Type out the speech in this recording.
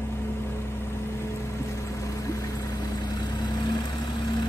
(no speech)